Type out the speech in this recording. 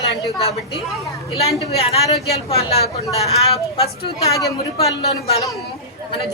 లాంటివి కాబట్టి ఇలాంటివి అనారోగ్యాలు పాలు కాకుండా ఆ ఫస్ట్ తాగే మురిపాలలోని బలము మన.